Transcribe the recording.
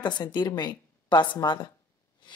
Sentirme pasmada.